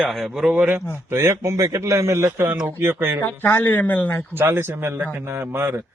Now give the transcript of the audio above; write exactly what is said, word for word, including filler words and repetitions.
હે, બરોબર હે? તો એક પંપે કેટલા એમએલ લેખાનો ઉપયોગ કર્યો? ચાલીસ એમએલ નાખ્યું. ચાલીસ એમએલ લેખીને મારે.